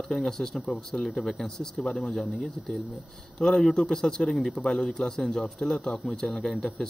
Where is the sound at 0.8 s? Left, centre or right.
Centre.